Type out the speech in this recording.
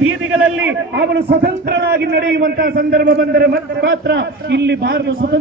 ಬೀದಿಗಳಲ್ಲಿ ಅವನು ಸ್ವತಂತ್ರನಾಗಿ ನಡೆಯುವಂತಹ ಸಂದರ್ಭ ಬಂದರೆ ಮಾತ್ರ ಇಲ್ಲಿ ಭಾರತ ಸ್ವತಂತ್ರ.